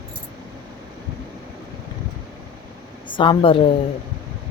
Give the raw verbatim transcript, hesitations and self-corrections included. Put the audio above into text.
Sambar.